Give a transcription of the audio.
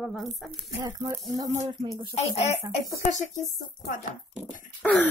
Wąsa. Tak, no możesz mojego szokobonsa. Ej, pokaż, jak jest układam.